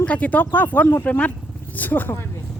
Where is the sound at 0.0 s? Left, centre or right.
Centre.